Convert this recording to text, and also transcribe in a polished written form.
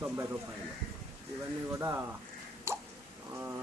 90 రూపాయలు. ఇవన్నీ కూడా.